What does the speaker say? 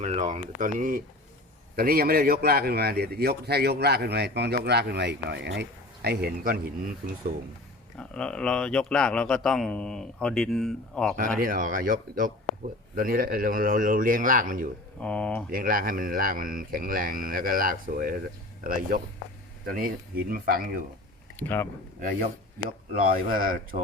มันลองตอนนี้ยังไม่ได้ยกรากขึ้นมาเดี๋ยวยกถ้ายกรากขึ้นมาต้องยกรากขึ้นมาอีกหน่อย ให้เห็นก้อนหินสูง เรายกรากเราก็ต้องเอาดินออกนะ ๆอันนี้ออกอะยกตอนนี้เราเลี้ยงรากมันอยู่ อ๋อ เลี้ยงรากให้มันรากมันแข็งแรงแล้วก็รากสวยแล้วเรายก ตอนนี้หินมันฝังอยู่ ครับ เรายกลอยเพื่อโชว์